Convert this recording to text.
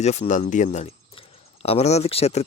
Of നന്ദി എന്നാണ്. അമർനാഥ് ക്ഷേത്രത്തിൽ.